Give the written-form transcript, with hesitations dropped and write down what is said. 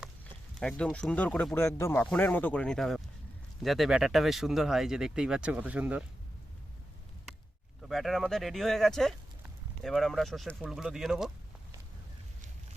একদম সুন্দর করে পুরো একদম মাখনের মতো করে নিতে হবে, যাতে ব্যাটারটা বেশ সুন্দর হয়। যে দেখতেই পাচ্ছ কত সুন্দর। তো ব্যাটার আমাদের রেডি হয়ে গেছে। এবার আমরা সর্ষের ফুলগুলো দিয়ে নেবো।